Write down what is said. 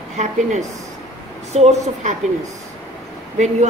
Happiness, source of happiness. When you